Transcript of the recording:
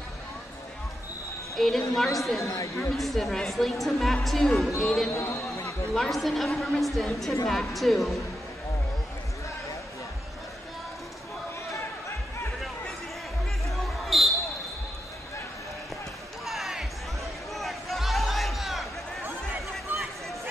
Aiden Larson, Hermiston Wrestling to mat 2. Aiden Larson of Hermiston to mat 2.